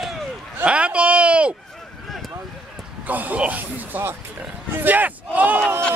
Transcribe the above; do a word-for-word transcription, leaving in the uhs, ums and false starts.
Handball! Oh, fuck. Yes! Oh!